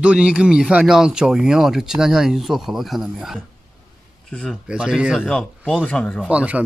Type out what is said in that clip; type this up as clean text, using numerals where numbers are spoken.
都已经跟米饭这样搅匀了，这鸡蛋酱已经做好了，看到没有？就是把这个要包在上面是吧？放在上面。